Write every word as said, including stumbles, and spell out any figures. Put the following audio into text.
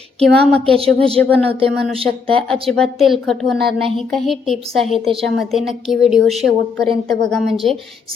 किंवा मक्याचे भजे बनवते म्हणू शकता. अजिबात तेलकट होणार नाही. काही टिप्स आहे त्याच्यामध्ये, नक्की व्हिडिओ शेवटपर्यंत बघा म्हणजे.